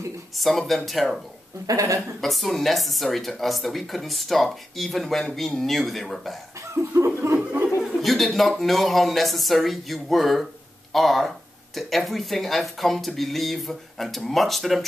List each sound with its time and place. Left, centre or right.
0.4 s speech: centre
1.7 s speech: right
2.2 s speech: centre
6.7 s chuckle: right
8.0 s speech: centre